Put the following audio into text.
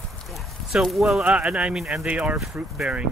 Yeah. So, well, and I mean, and they are fruit bearing.